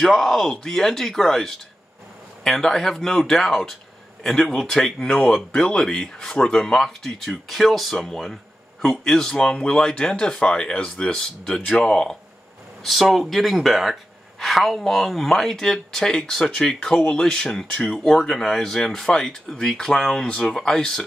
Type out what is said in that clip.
Dajjal, the Antichrist. And I have no doubt, and it will take no ability for the Mahdi to kill someone who Islam will identify as this Dajjal. So, getting back, how long might it take such a coalition to organize and fight the clowns of ISIS?